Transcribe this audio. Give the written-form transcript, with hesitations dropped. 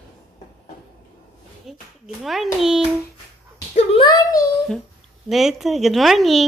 Good morning. Good morning. Dito, good morning.